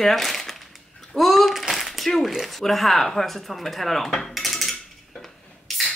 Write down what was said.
Otroligt! Och det här har jag sett fram emot hela dagen.